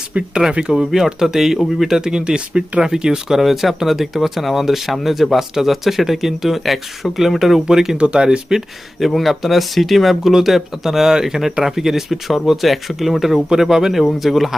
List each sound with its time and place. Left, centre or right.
0.1 s speech: right
0.7 s speech: centre
2.0 s speech: centre
7.9 s speech: right
9.0 s speech: centre